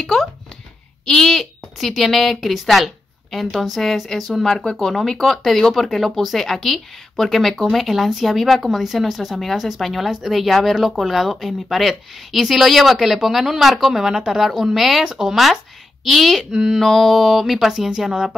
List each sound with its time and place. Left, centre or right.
1.0 s a woman's voice: centre
15.0 s a woman's voice: centre
16.8 s speech: centre